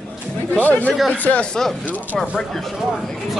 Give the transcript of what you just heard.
Cuz, nigga, your ass up, dude. Before I break your shoulder, nigga.